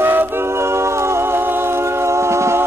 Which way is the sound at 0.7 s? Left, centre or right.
Right.